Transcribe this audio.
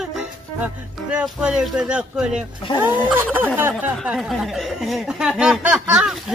Kuling ko na kuling.